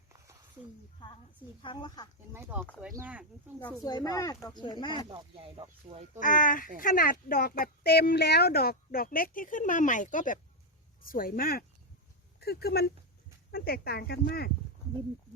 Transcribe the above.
สี่ครั้งสี่ครั้งแล้วค่ะ เห็นไหมดอกสวยมาก ดอกสวยมาก ดอกสวยมาก ดอกใหญ่ดอกสวยต้น ขนาดดอกแบบเต็มแล้วดอกเล็กที่ขึ้นมาใหม่ก็แบบสวยมาก คือมันแตกต่างกันมาก ยิ้ม